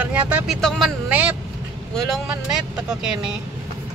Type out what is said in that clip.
Ternyata 7 menit, 8 menit teko kene.